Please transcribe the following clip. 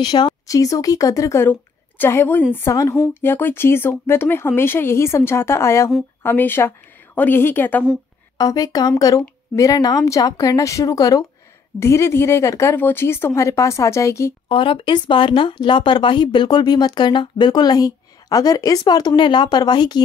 हमेशा चीज़ों की कद्र करो, चाहे वो इंसान हो या कोई चीज़ हो। मैं तुम्हें हमेशा यही समझाता आया हूँ, हमेशा, और यही कहता हूँ। अब एक काम करो, मेरा नाम जाप करना शुरू करो, धीरे धीरे कर कर वो चीज़ तुम्हारे पास आ जाएगी। और अब इस बार ना लापरवाही बिल्कुल भी मत करना, बिल्कुल नहीं। अगर इस बार तुमने लापरवाही की।